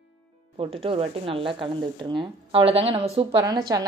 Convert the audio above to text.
போட்டுட்டு ஒரு வாட்டி நல்லா கலந்து விட்டுருங்க. அவ்வளோதாங்க, நம்ம சூப்பரான சன்னா.